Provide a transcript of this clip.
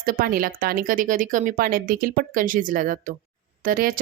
पाणी लागतं आणि कधी कधी कमी पाण्यात देखील पटकन शिजला जातो. तर याच्या.